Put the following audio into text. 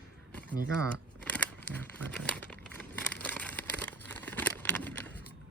อันนี้ก็ เปิดเลย